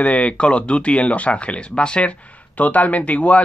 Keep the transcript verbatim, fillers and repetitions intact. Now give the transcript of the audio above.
De Call of Duty en Los Ángeles. Va a ser totalmente igual.